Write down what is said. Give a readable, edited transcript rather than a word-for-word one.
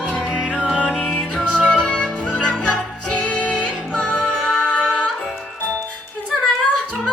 그러니 당신은 부담 갖지 마. 괜찮아요? 정말.